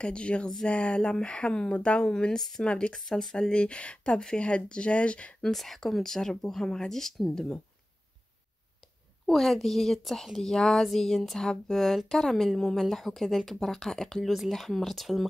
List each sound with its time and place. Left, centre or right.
0.0 s speech: left
2.9 s a woman's voice: centre
3.5 s speech: left
5.4 s a woman's voice: centre; by 7.6 s left
9.2 s a woman's voice: centre